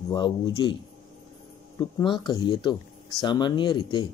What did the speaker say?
વાવવું જોઈએ. ટૂંકમાં કહીએ તો સામાન્ય રીતે.